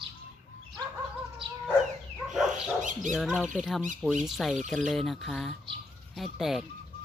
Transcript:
เดี๋ยวเราไปทำปุ๋ยใส่กันเลยนะคะ ให้แตก